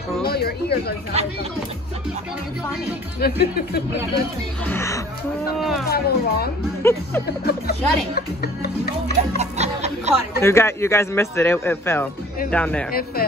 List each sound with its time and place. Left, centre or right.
0.2 s speech: left
1.1 s speech: right
3.2 s speech: left
4.6 s speech: centre
5.9 s speech: left
6.8 s speech: centre
7.4 s speech: left
9.4 s snicker: right
10.4 s speech: centre